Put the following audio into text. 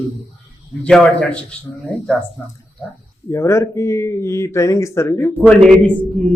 విజయవాడ జంక్షన్లోనే చేస్తున్నాం అన్నమాట. ఎవరెవరికి ఈ ట్రైనింగ్ ఇస్తారండి? ఎక్కువ లేడీస్కి.